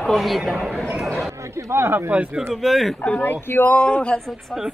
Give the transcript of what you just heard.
Corrida. Como é que vai, rapaz? Tudo bem? Ai, que honra, satisfação.